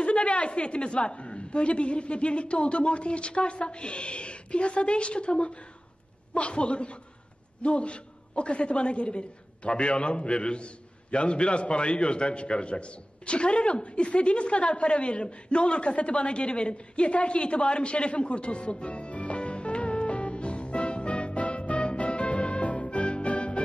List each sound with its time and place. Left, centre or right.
0.0 s a woman's voice: left